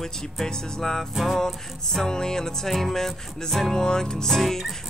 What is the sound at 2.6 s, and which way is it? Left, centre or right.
Music, centre.